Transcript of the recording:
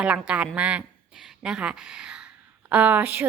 อลังการมาก นะคะ